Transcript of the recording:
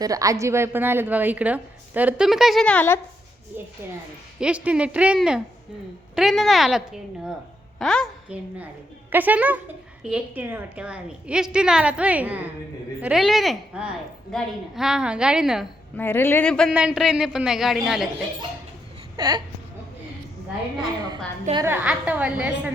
तर आजीबाई पण आलेत बघा इकडं. तर तुम्ही कशाने आलात? एसटीने, ट्रेननं? ट्रेननं नाही आलात? हा, कशानं? एसटीनं आलात वय? रेल्वेने? हा, गाडीनं. गाडीनं नाही, रेल्वेने पण नाही, ट्रेनने पण नाही, गाडीने आलात ते. तर आता वाजले.